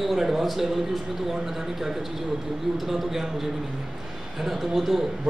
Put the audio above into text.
और advance level की, उसमें तो और न जाने क्या क्या चीज़ें होती होंगी, उतना तो ज्ञान मुझे भी नहीं है, है ना। तो वो तो।